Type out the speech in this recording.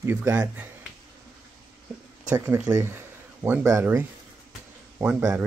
You've got technically one battery.